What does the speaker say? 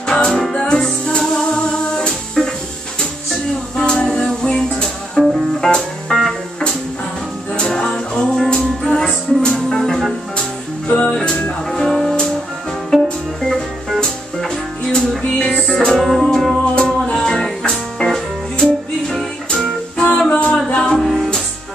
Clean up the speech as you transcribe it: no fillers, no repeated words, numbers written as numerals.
Under star, chilled by the winter, under an August moon burning above. You'll be so nice, you'll be paradise.